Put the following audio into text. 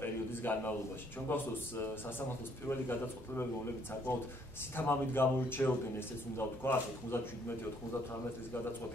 პერიოდის განმავლობაში. ჩვენ გვახსოვს სასამართლოს პირველი გადაწყვეტილებები, რომლებიც საკმაოდ სითამამით გამოირჩეოდნენ, ესეც უნდა ვთქვათ, 97-98 წლის გადაწყვეტილება.